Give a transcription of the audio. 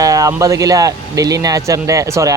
50 kilo Delhi നാച്ചറിന്റെ, sorry,